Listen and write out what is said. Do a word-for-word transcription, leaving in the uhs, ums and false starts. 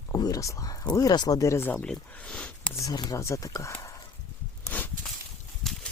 Виросла. Виросла дереза, блін. Зараза така.